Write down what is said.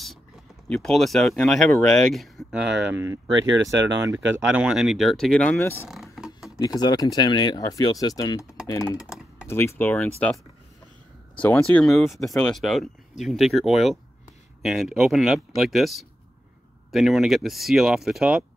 You pull this out, and I have a rag right here to set it on because I don't want any dirt to get on this, because that'll contaminate our fuel system and the leaf blower and stuff. So once you remove the filler spout, you can take your oil and open it up like this. Then you want to get the seal off the top.